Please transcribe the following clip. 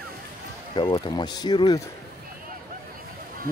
Кого-то массируют.